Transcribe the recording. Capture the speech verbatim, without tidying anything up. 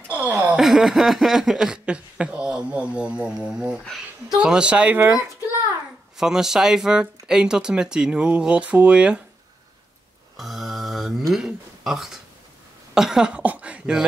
Oh. Oh, man, man, man, man, man. Van een cijfer? Net klaar. Van een cijfer één tot en met tien. Hoe rot voel je? Uh, nu? acht. Ja, dan